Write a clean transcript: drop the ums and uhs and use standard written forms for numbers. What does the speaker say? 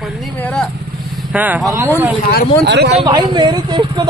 पन्नी मेरा। हाँ। हार्मोन। अरे तो भाई मेरे चेस्ट को।